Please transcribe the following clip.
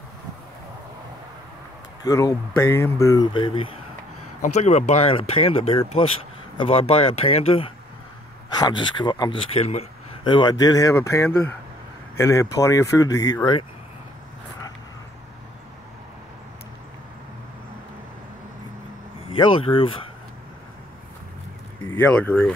Good old bamboo, baby. I'm thinking about buying a panda bear. Plus, if I buy a panda, I'm just kidding. But if I did have a panda, and they had plenty of food to eat, right? Yellow Groove. Yellow Groove.